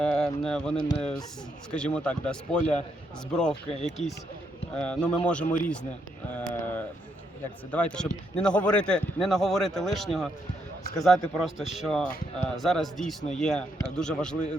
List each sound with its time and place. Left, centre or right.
0.0 s mantra: centre
0.8 s speech: left
1.7 s speech: centre
6.3 s a sound: centre
7.7 s speech: centre